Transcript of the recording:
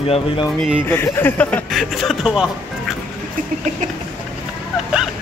Biglang umiikot. Natatawa ako.